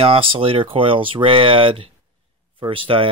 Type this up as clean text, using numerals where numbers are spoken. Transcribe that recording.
Oscillator coil's red. First